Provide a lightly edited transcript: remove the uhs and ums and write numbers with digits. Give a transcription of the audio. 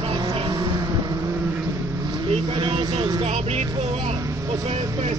Platsen. Mikael Jansson, ska han bli tvåa på svensk.